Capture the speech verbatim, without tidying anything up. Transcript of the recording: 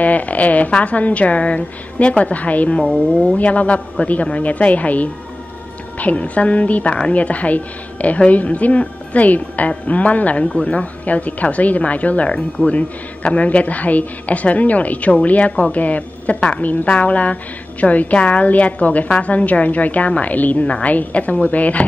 誒花生醬，呢一個就係冇一粒粒嗰啲咁樣嘅，即係係平身啲版嘅，就係誒佢唔知即係誒五蚊兩罐咯，有折扣，所以就買咗兩罐咁樣嘅，就係、誒想用嚟做呢一個嘅即係白麵包啦，再加呢一個嘅花生醬，再加埋煉奶，一陣會俾你睇。